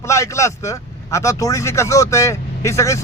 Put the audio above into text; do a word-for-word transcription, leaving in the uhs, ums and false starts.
आपलं ऐकलं असतं. आता थोडीशी कसं होतंय, ही सगळी.